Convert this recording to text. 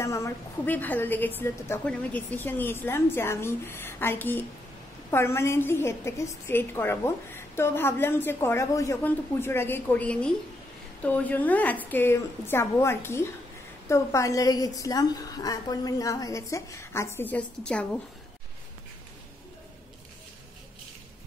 আমার খুবই ভালো লেগেছিলো। তো তখন আমি ডিসিশন নিয়েছিলাম যে আমি আর কি পার্মানেন্টলি হেয়ারটাকে স্ট্রেট করাবো। তো ভাবলাম যে করাবো যখন, তো পুজোর আগেই করিয়ে নিই। তো ওই জন্য আজকে যাবো আর কি। তো পার্লারে গেছিলাম, অ্যাপয়েন্টমেন্ট নেওয়া হয়ে গেছে, আজকে জাস্ট যাবো।